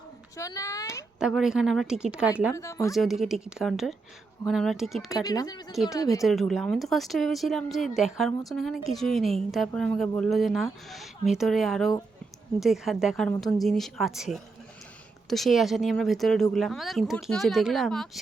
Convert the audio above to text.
তারপর এখানে আমরা টিকিট কাটলাম, ওই যে ওদিকে টিকিট কাউন্টার, ওখানে আমরা টিকিট কাটলাম, কেটে ভেতরে ঢুকলাম। আমি তো ফার্স্টে ভেবেছিলাম যে দেখার মতন এখানে কিছুই নেই, তারপরে আমাকে বললো যে না, ভেতরে আরও দেখার মতন জিনিস আছে। তো সেই আশা নিয়ে আমরা ভেতরে ঢুকলাম, কিন্তু কী যে দেখলাম।